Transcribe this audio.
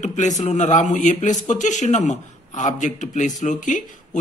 Place లో ఉన్న రాము ఏ ప్లేస్కి వచ్చేసిండమ్మా? ఆబ్జెక్ట్ ప్లేస్ లోకి.